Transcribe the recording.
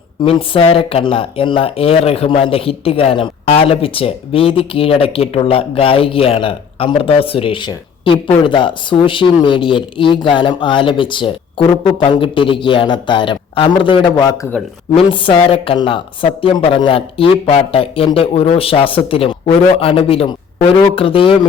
മിൻസാര കണ്ണ എന്ന എ റഹ്മാന്റെ ഹിറ്റ് ഗാനം ആലപിച്ച് വേദി കീഴടക്കിയിട്ടുള്ള ഗായികയാണ് അമൃത സുരേഷ്. ഇപ്പോഴിതാ സോഷ്യൽ മീഡിയയിൽ ഈ ഗാനം ആലപിച്ച് കുറിപ്പ് പങ്കിട്ടിരിക്കുകയാണ് താരം. അമൃതയുടെ വാക്കുകൾ: മിൻസാര കണ്ണ, സത്യം പറഞ്ഞാൽ ഈ പാട്ട് എന്റെ ഓരോ ശ്വാസത്തിലും ഓരോ അണുവിലും ഓരോ ഹൃദയ.